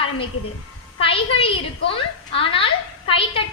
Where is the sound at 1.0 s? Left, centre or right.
Centre.